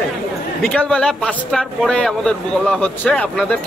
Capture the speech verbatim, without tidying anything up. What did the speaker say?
বিকালবেলা পাঁচটার পরে আমাদের বলা হচ্ছে আপনাদের।